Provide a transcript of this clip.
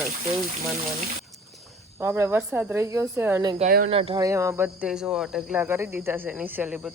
એવું જ માનવાનું. તો આપણે વરસાદ રહી ગયો છે અને ગાયોના ઢાળિયામાં બધે જો ઢગલા કરી દીધા છે નીચેલી.